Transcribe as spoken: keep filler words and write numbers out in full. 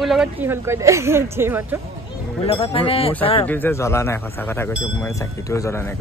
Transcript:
তোৰ লগত কি হ'ল কৈ দে মাত্ৰ। মোৰ লগত মানে মোৰ চাকিটো যে জ্বলা নাই, সঁচা কথা কৈছো, মই চাকিটোও জ্বলা নাই।